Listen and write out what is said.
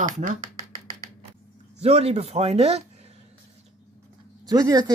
Ne? So, liebe Freunde, so sieht das.